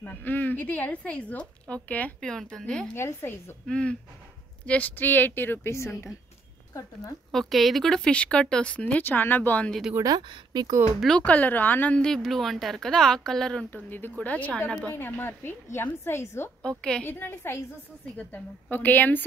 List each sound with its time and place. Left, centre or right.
0.0 s a woman's voice: left
2.2 s speech: centre
2.9 s a woman's voice: left
3.6 s a woman's voice: centre; by 5.9 s left
7.3 s speech: centre; by 9.7 s left
10.0 s a woman's voice: right
11.1 s a woman's voice: centre
12.0 s speech: centre
13.8 s a woman's voice: left
15.0 s a woman's voice: left
16.6 s speech: centre
17.0 s a woman's voice: left